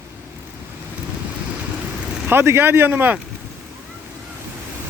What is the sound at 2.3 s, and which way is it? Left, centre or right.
Speech, right.